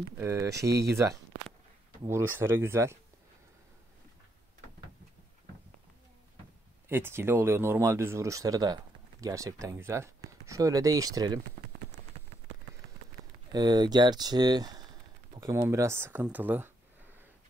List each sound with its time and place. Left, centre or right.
0.2 s speech: centre
6.9 s speech: centre
13.5 s speech: centre